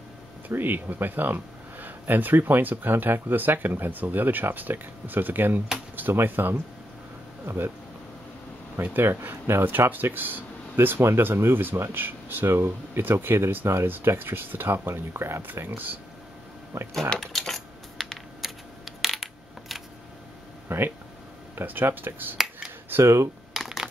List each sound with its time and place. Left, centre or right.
0.5 s speech: right
7.4 s speech: right
8.8 s speech: right
15.4 s speech: right
17.2 s typing: centre
19.7 s a sound: centre
20.6 s a sound: right
21.5 s speech: right
23.5 s shuffling cards: centre